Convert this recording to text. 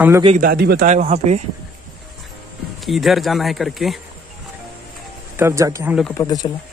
हम लोग एक दादी बताए वहाँ पे कि इधर जाना है करके, तब जाके हम लोग को पता चला।